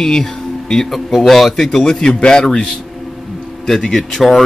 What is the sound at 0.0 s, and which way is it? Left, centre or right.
Speech, centre.